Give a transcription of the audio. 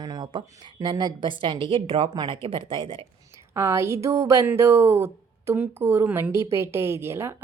ನಮ್ಮಪ್ಪ ನನ್ನ bus ಸ್ಟ್ಯಾಂಡಿಗೆ drop ಮಾಡೋಕ್ಕೆ ಬರ್ತಾ ಇದ್ದಾರೆ. ಇದು ಬಂದು ತುಮಕೂರು ಮಂಡಿಪೇಟೆ ಇದೆಯಲ್ಲ.